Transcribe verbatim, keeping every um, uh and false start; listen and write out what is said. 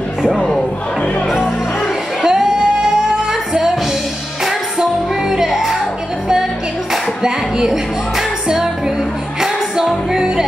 Go. Oh, I'm so rude, I'm so rude, I don't give a fucking fuck about you. I'm so rude, I'm so rude.